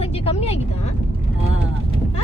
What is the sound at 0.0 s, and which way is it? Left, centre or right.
Vehicle, centre.